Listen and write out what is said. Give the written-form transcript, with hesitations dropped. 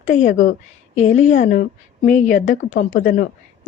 ప్రవక్తయగు ఏలీయాను మీ యొద్దకు పంపుదును.